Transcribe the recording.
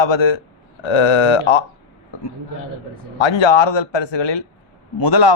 அதாவது 5 ஆறுதல் பரிசுகளில் முதலாவது.